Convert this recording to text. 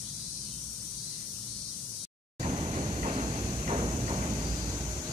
(no speech)